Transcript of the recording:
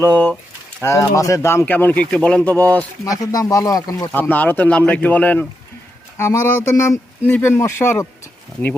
হ্যাঁ, মাছের দাম কেমন কি একটু বলেন তো বস। মাছের দাম ভালো এখন বর্তমানে। আপনার আড়তের নামটা একটু বলেন। আমার আড়তের নাম নিপেন মৎস্য আড়ত।